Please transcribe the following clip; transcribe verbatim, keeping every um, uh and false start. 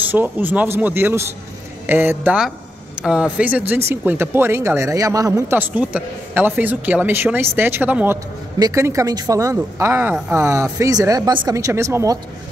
Os novos modelos é, da uh, Fazer duzentos e cinquenta. Porém, galera, a Yamaha, muito astuta, ela fez o quê? Ela mexeu na estética da moto. Mecanicamente falando, a, a Fazer é basicamente a mesma moto.